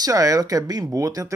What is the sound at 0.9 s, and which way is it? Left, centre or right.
Speech, right.